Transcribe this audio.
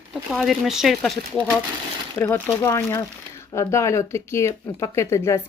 Така вірмішелька швидкого приготування. Далі такі пакети для